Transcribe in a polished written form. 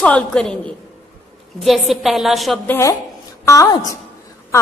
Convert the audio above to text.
Solve करेंगे। जैसे पहला शब्द है आज।